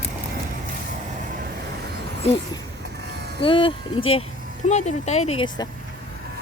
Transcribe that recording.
응. 이제 토마토를 따야 되겠어.